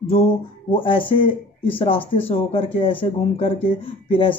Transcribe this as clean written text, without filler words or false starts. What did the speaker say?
जो वो ऐसे इस रास्ते से होकर के ऐसे घूम करके फिर ऐसे।